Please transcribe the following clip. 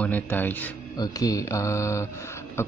Monetize. Okay.